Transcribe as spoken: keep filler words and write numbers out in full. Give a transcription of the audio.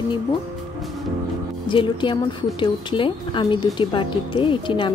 নিব। জেলোটি এমন ফুটে উঠলে আমি দুটি বাটিতে এটি নামিয়ে।